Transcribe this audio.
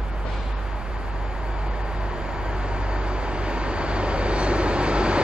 (no speech)